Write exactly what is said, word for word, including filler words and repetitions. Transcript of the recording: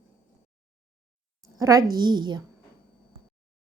Радіє.